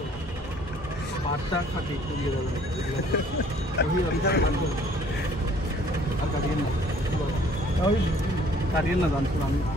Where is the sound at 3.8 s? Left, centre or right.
Left.